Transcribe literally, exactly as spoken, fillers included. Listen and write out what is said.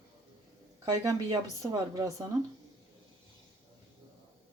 Kaygan bir yapısı var pırasanın.